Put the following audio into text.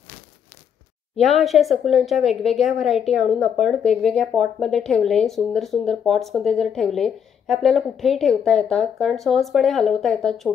या अशा सकुलंटच्या वेगवेगळ्या व्हरायटी आणून आपण वेगवेगळ्या पॉटमध्ये ठेवले, सुंदर सुंदर पॉट्समध्ये जर ठेवले, हे आपल्याला कुठेही ठेवता येतात, कारण सहजपणे हलवता येतात.